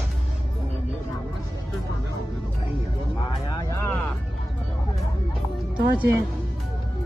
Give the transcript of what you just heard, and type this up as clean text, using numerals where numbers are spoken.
哎呀妈呀呀！多少斤？